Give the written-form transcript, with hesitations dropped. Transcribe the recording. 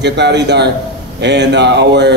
Secretary Dar and our